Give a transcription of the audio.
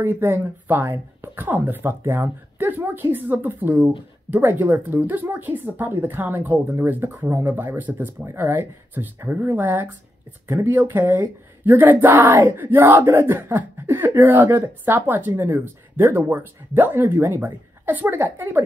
Thing, fine, but calm the fuck down. There's more cases of the flu, the regular flu. There's more cases of probably the common cold than there is the coronavirus at this point, all right? So just everybody relax. It's going to be okay. You're going to die. You're all going to die. You're all going to die. Stop watching the news. They're the worst. They'll interview anybody. I swear to God, anybody.